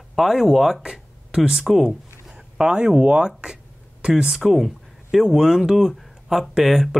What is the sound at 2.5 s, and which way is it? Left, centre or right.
Speech, right.